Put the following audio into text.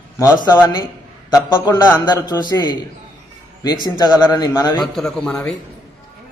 మహోత్సవాన్ని తప్పకుండా అందరూ చూసి వీక్షించగలరని మనవి. భక్తులకు మనవి.